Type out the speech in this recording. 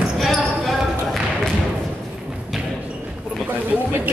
Oder man kann.